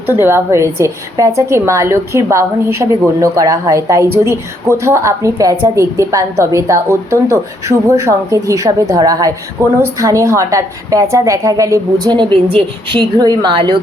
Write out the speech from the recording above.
দেওয়া হয়েছে। পেঁচাকে মা লক্ষ্মীর বাহন হিসাবে গণ্য করা হয়। তাই যদি কোথাও আপনি পেঁচা দেখতে পান তবে তা অত্যন্ত শুভ সংকেত হিসাবে ধরা হয়। কোনো স্থানে হঠাৎ পেঁচা দেখা গেলে বুঝে নেবেন যে শীঘ্রই মা লক্ষ্মী।